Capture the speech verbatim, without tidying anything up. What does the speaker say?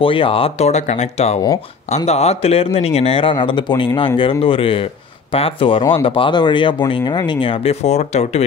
போய் ஆற்றோட கனெக்ட் ஆகும். அந்த ஆற்றுலேருந்து நீங்கள் நேராக நடந்து போனீங்கன்னா அங்கேருந்து ஒரு பேத் வரும். அந்த பாதை வழியாக போனீங்கன்னா நீங்கள் அப்படியே ஃபோர்ட்டை விட்டு.